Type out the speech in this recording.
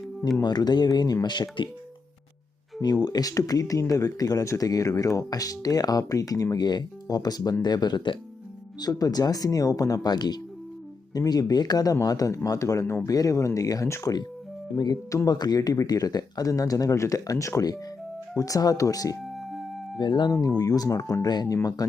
ನಿಮ್ಮ ಹೃದಯವೇ ನಿಮ್ಮ ಶಕ್ತಿ. ನೀವು ಎಷ್ಟು ಪ್ರೀತಿಯಿಂದ ವ್ಯಕ್ತಿಗಳ ಜೊತೆಗೆ ಇರುವಿರೋ ಅಷ್ಟೇ ಆ ಪ್ರೀತಿ ನಿಮಗೆ ವಾಪಸ್ ಬಂದೇ ಬರುತ್ತೆ. ಸ್ವಲ್ಪ ಜಾಸ್ತಿನೇ ಓಪನ್ ಅಪ್ ಆಗಿ ನಿಮಗೆ ಬೇಕಾದ ಮಾತುಗಳನ್ನು ಬೇರೆಯವರೊಂದಿಗೆ ಹಂಚ್ಕೊಳ್ಳಿ. ನಿಮಗೆ ತುಂಬ ಕ್ರಿಯೇಟಿವಿಟಿ ಇರುತ್ತೆ, ಅದನ್ನು ಜನಗಳ ಜೊತೆ ಹಂಚ್ಕೊಳ್ಳಿ, ಉತ್ಸಾಹ ತೋರಿಸಿ. ಇವೆಲ್ಲನೂ ನೀವು ಯೂಸ್ ಮಾಡಿಕೊಂಡ್ರೆ ನಿಮ್ಮ.